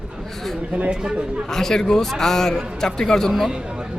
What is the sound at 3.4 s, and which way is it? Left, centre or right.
Speech, centre.